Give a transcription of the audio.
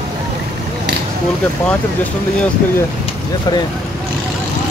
School के 5 register लिए उसके लिए, ये खड़े हैं।